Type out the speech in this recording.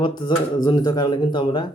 জনিত কারণে কিন্তু আমরা।